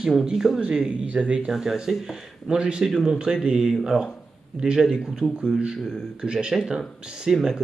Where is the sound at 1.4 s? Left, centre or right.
Centre.